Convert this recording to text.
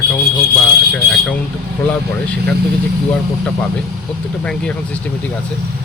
Account হোক বা একটা অ্যাকাউন্ট খোলার পরে সেখান থেকে যে কিউআর কোডটা পাবে, প্রত্যেকটা ব্যাংকে এখন সিস্টেমেটিক আছে।